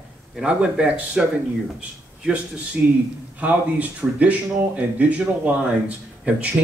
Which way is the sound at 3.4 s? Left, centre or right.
Right.